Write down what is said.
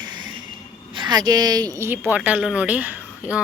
ಹಾಗೆ ಈ ಪಾಟಲ್ಲೂ ನೋಡಿ.